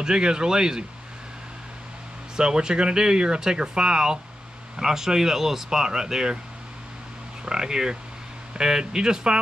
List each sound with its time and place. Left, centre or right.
0.0 s speech: right
2.3 s speech: right
7.4 s speech: right